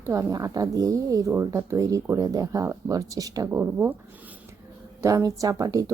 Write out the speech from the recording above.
তো আমি আটা দিয়েই এই রোলটা তৈরি করে দেখাবার চেষ্টা করব। তো আমি চাপাটি।